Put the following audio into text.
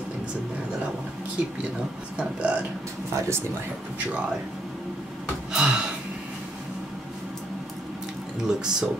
Things in there that I want to keep, you know? It's kind of bad. I just need my hair to dry. It looks so